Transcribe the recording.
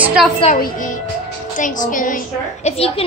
Stuff that we eat Thanksgiving. If you can.